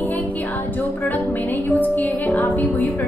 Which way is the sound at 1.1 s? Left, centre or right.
Left.